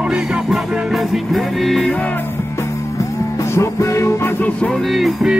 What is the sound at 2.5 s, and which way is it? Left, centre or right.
Music, left.